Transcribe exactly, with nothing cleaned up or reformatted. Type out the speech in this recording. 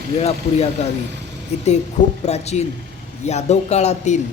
वेळापूर या गावी. इथे खूप प्राचीन यादव काळातील.